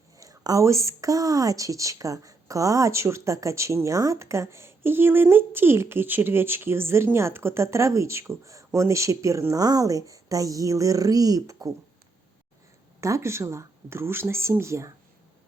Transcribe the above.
А ось качечка, качур та каченятка їли не тільки черв'ячків, зернятко та травичку, вони ще пірнали та їли рибку. Так жила дружна сім'я.